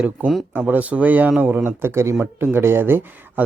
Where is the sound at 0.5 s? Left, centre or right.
Right.